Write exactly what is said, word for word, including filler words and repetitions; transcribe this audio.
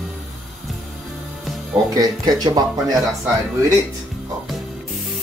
Okay, catch you back on the other side with it. Okay.